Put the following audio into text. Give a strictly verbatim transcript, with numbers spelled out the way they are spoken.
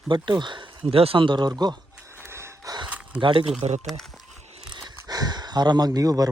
But ದೇವಸ್ಥಾನದವ್ರವರೆಗೂ ಗಾಡಿಗಳು ಬರುತ್ತೆ, ಆರಾಮಾಗಿ ನೀವು ಬರ್ಬೋದು.